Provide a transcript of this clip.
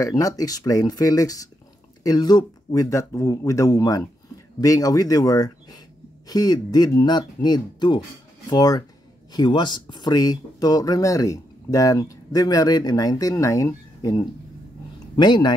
Not explained, Felix eloped with the woman. Being a widower, he did not need to, for he was free to remarry. Then they married in 1909, in May 9.